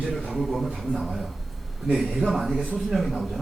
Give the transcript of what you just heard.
문제를 답을 구하면 답은 나와요. 근데 얘가 만약에 서술형이 나오잖아.